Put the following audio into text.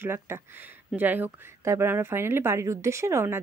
একটা। যাই হোক, তারপর আমরা ফাইনালি বাড়ির উদ্দেশ্যে রওনা।